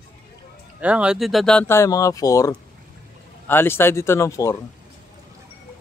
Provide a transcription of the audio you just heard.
Ayan nga, di dadaan tayo mga 4. Alis tayo dito ng 4.